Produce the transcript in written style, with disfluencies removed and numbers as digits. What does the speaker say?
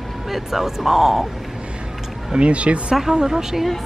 It's so small. I mean, she's... Is that how little she is?